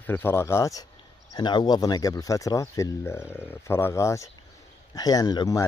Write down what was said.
في الفراغات. إحنا عوضنا قبل فترة في الفراغات، أحيانا العمال.